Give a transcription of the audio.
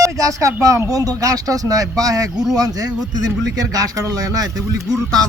ওই গাছ কাটবাম বন্ধু, গাছ টাছ নাই বা হ্যাঁ গুরু আনছে প্রতিদিন বলি কে ঘাস কাটার লাগে না, তে বলি গুরু তা।